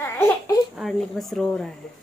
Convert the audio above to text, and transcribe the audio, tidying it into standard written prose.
आर्निक बस रो रहा है।